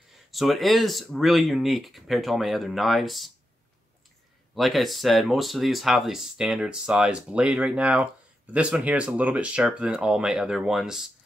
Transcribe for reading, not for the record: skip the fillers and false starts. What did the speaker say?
So it is really unique compared to all my other knives. Like I said, most of these have the standard size blade right now, but this one here is a little bit sharper than all my other ones.